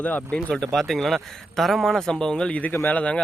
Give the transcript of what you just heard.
அப்படின்னு சொல்லிட்டு பார்த்தீங்கன்னா தரமான சம்பவங்கள் இதுக்கு மேலே தாங்க.